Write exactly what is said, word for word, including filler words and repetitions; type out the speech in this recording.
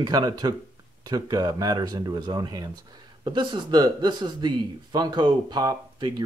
Kind of took took uh, matters into his own hands. But this is the this is the Funko Pop figure.